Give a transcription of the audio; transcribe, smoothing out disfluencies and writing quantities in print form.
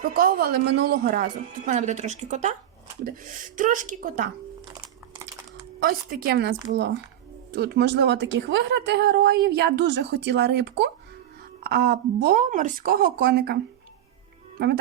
Розпаковували минулого разу. Тут в мене буде трошки кота. Буде трошки кота. Ось таке в нас було. Тут, можливо, таких виграти героїв. Я дуже хотіла рибку або морського коника. Пам'ятаєте?